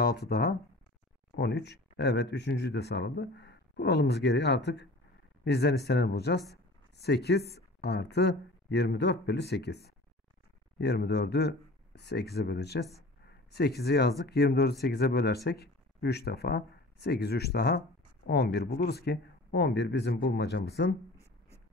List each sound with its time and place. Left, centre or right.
0.0 s speech: left